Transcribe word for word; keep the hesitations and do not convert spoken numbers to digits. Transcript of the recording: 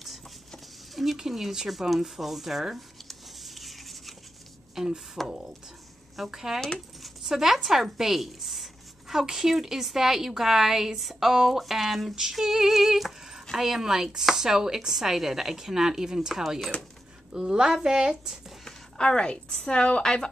And you can use your bone folder and fold, okay? So that's our base. How cute is that, you guys? O M G. I am like so excited. I cannot even tell you. Love it. All right, so I've